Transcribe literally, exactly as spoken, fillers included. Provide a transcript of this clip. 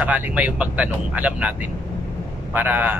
Sakaling may magtanong, alam natin para.